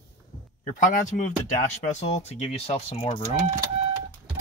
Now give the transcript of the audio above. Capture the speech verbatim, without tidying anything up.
You're probably gonna have to move the dash bezel to give yourself some more room.